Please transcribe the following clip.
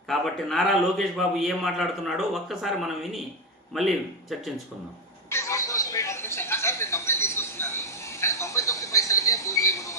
కాబట్టి నారా లోకేష్ బాబు ఏం మాట్లాడుతున్నాడో ఒక్కసారి మనం విని మళ్ళీ చర్చించుకుందాం. సార్, మీరు కంపెనీ తీసుకొస్తున్నారు కానీ 99 పైసలకే భూములు ఇవ్వడం.